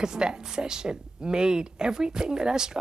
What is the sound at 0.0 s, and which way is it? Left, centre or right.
Speech, centre.